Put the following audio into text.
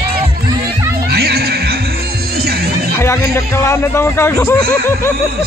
Ayo atuh. Hayangan nyekelan eta mah kagok.